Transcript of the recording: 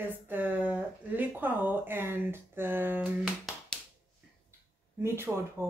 There's the Liquahole and the Meatworld hole.